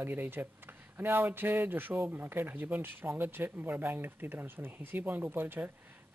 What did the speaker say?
લાગી રહી છે. અને આ વચ્ચે જોશો, માર્કેટ હજી પણ સ્ટ્રોંગ જ છે. Bank Nifty 380 point ઉપર છે.